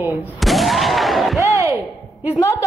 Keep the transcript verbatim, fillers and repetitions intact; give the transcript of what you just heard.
Hey, it's not.